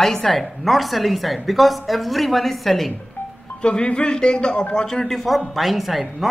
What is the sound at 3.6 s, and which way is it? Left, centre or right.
Speech, left.